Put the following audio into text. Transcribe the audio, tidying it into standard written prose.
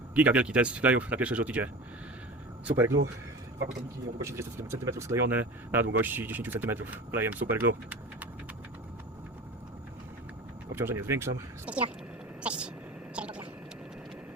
Giga wielki test klejów. Na pierwszy rzut idzie Super Glue. Dwa kątowniki o długości 20 cm sklejone na długości 10 cm klejem Super Glue. Obciążenie zwiększam. 5 kilo, 6, 7,5 kilo.